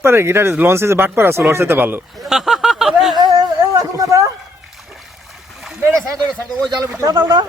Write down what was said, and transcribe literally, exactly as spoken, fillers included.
পারে গিটার লঞ্চে যে বাটপার আছে ওর সাথে ভালো।